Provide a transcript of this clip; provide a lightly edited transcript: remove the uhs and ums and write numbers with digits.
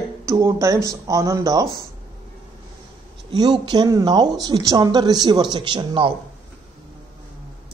Two times on and off. You can now switch on the receiver section now.